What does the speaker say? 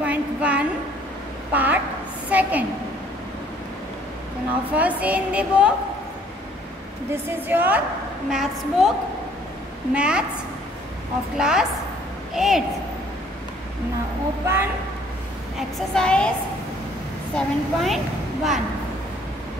1 part second. So now first see in the book. This is your maths book, maths of class 8th. Now open exercise 7.1.